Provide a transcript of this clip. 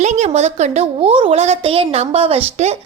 பிள்ளைங்க முதற்கொண்டு ஊர் உலகத்தையே நம்ப வச்சுட்டு.